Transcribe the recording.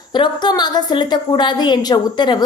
ரொக்கமாக செலுத்தக்கூடாது என்ற உத்தரவு.